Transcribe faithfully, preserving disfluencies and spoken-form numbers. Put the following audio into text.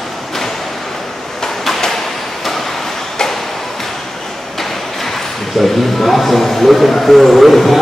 Looks like Eaton Dawson looking for a way to pass.